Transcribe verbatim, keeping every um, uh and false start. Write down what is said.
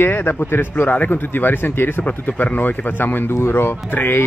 Da poter esplorare con tutti i vari sentieri, soprattutto per noi che facciamo enduro, trail.